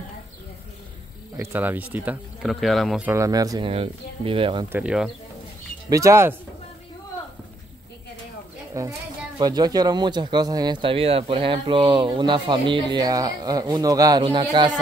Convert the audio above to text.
Ahí está la vistita. Creo que ya la mostró la Mercy en el video anterior. ¡Bichas! Pues yo quiero muchas cosas en esta vida. Por ejemplo, una familia, un hogar, una casa.